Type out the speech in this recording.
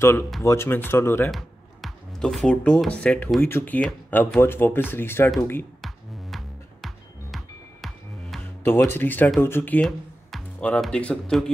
Watch में install हो रहा है। तो फोटो सेट हो ही चुकी है। अब वॉच वापस रीस्टार्ट होगी। तो वॉच रीस्टार्ट हो चुकी है और आप देख सकते हो कि।